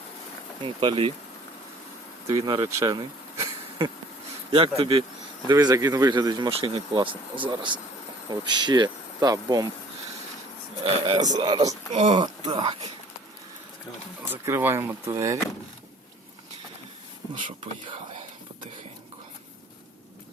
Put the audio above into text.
Наталі, твій наречений. Як тобі? Дивись, як він виглядить в машині класно. Зараз. Вообще, та бомба. Зараз. О, так. Закриваємо двері. Ну що, поїхали потихеньку.